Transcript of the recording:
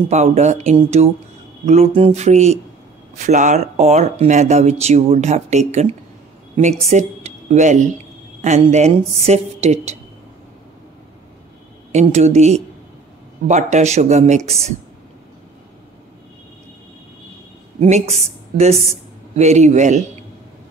Powder into gluten-free flour or maida which you would have taken. Mix it well and then sift it into the butter sugar mix. Mix this very well.